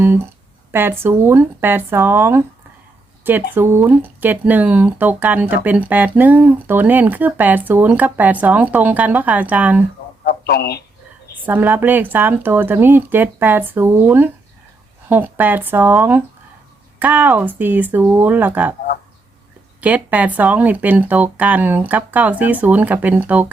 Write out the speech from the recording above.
80 82 70 71 ตัวกันจะเป็น 81 ตัวเน้นคือ 80 กับ 82 ตรงกันปะคะอาจารย์ ครับตรง สำหรับเลขสามตัวจะมี 780 682 940 แล้วก็782 นี่เป็นตัวกันกับ 940 ก็เป็นตัว